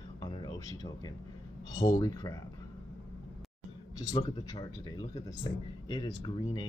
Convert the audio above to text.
On an Oshi token. Holy crap. Just look at the chart today. Look at this thing. It is green.